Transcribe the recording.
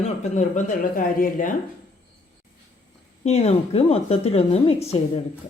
ഒട്ടും നിർബന്ധമുള്ള കാര്യമല്ല. ഇനി നമുക്ക് മൊത്തത്തിലൊന്ന് മിക്സ് ചെയ്തെടുക്കാം.